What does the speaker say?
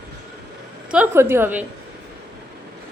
তোর ক্ষতি হবে।